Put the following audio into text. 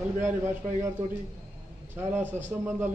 అటల్ బిహారీ వాజ్పేయి గారితో చాలా సత్సంబంధాలు.